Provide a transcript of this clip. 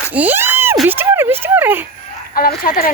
ই বৃষ্টি পড়ে, বৃষ্টি পড়ে। আর আমি ছাতাটা।